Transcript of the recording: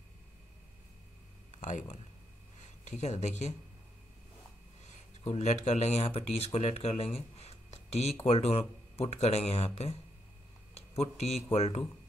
I1, ठीक है। तो देखिए इसको लेट कर लेंगे, यहाँ पे टी इसको लेट कर लेंगे, तो T equal to put करेंगे यहाँ पे, put T equal to.